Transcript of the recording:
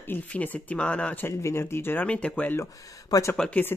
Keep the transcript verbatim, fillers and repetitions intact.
Il fine settimana, cioè il venerdì generalmente è quello. Poi c'è qualche settimana.